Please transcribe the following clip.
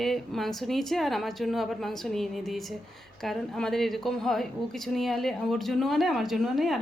মাংস নিয়েছে আর আমার জন্য আবার মাংস নিয়ে নিয়ে দিয়েছে, কারণ আমাদের এরকম হয়, ও কিছু নিয়ে আলে ওর জন্য আনে, আমার জন্য আনে। আর।